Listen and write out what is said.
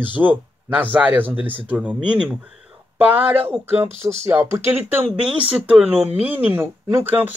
Nas áreas onde ele se tornou mínimo, para o campo social, porque ele também se tornou mínimo no campo.